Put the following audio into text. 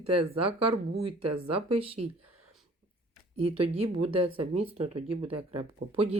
Закарбуйте, запишіть. І тоді буде це міцно, тоді буде крепко. Поділіться.